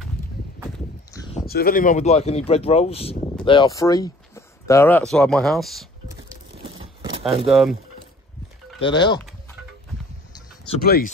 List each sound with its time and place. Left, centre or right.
1.1 s a sound: centre
1.4 s speech: left; by 5.9 s centre
6.6 s a sound: right
7.4 s speech: centre
8.8 s speech: centre
10.8 s speech: left